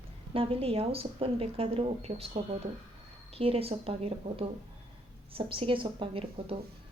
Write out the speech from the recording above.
ನಾವಿಲ್ಲಿ ಯಾವ ಸೊಪ್ಪನ್ನು ಬೇಕಾದರೂ ಉಪಯೋಗಿಸ್ಕೋಬೋದು. ಕೀರೆ ಸೊಪ್ಪಾಗಿರ್ಬೋದು, ಸಬ್ಸಿಗೆ ಸೊಪ್ಪಾಗಿರ್ಬೋದು.